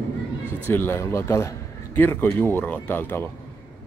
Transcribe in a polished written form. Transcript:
Sitten silleen ollaan täällä kirkon juurella täällä on.